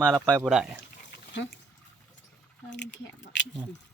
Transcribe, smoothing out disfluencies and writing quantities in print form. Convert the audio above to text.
มาแล้วไปบ่ได้ ฮะ ทางมันแคบบ่